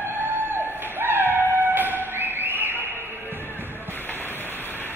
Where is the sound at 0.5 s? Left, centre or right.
Right.